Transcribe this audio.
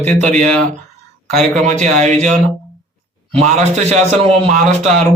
तर या कार्यक्रमाचे आयोजन महाराष्ट्र शासन व महाराष्ट्र आरोग्य.